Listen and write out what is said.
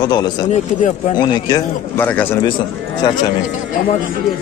Xudo xohlasa. 12 deyapman. 12, barakasini bersin. Charchamang. Omadingizni bersin.